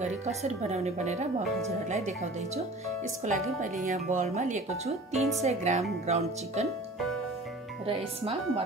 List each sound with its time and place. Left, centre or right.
0.0 s speech: right
7.8 s speech: centre